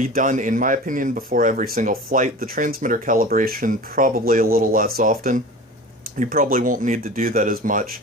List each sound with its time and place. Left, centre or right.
0.0 s speech: right